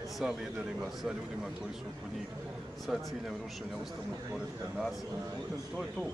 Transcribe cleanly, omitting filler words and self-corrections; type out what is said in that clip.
Sa liderima, sa ljudima koji su oko njih, sa ciljem rušenja ustavnog poretka nasilnim putem, to je tu.